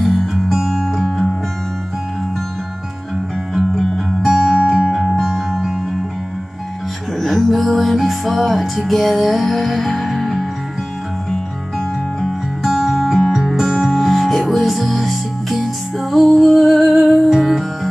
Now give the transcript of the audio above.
Remember when we fought together? It was us against the world.